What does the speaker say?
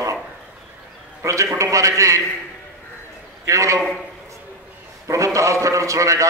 ప్రతి కుటుంబానికి కేవలం ప్రభుత్వ హాస్పిటల్స్లోనే.